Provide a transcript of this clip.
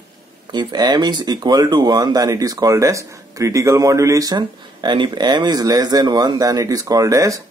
If m is equal to 1, then it is called as critical modulation, and if m is less than 1, then it is called as